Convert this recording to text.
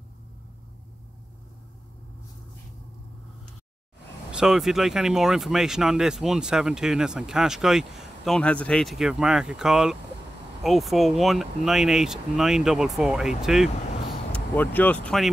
So if you'd like any more information on this 172 Nissan Qashqai, don't hesitate to give Mark a call, 041 98 94482. We're just 20